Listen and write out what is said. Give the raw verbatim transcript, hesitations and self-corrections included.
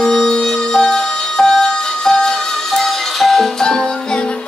(no speech)